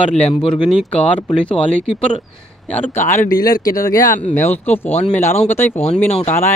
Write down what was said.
Lamborghini car police वाले की, पर यार कार डीलर किधर गया? मैं उसको फ़ोन मिला रहा हूँ, कहता है फ़ोन भी ना उठा रहा है।